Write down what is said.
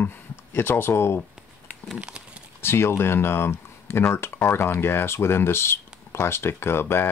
It's also sealed in inert argon gas within this plastic bag.